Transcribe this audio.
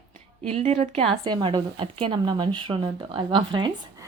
ಇಲ್ದಿರೋದಕ್ಕೆ ಆಸೆ ಮಾಡೋದು, ಅದಕ್ಕೆ ನಮ್ಮನ್ನ ಮನುಷ್ಯರು ಅನ್ನೋದು ಅಲ್ವಾ ಫ್ರೆಂಡ್ಸ್?